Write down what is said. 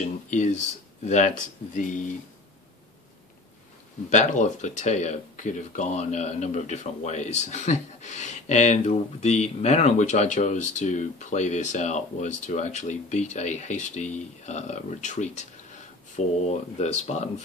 Is that the Battle of Plataea could have gone a number of different ways. And the manner in which I chose to play this out was to actually beat a hasty retreat for the Spartan.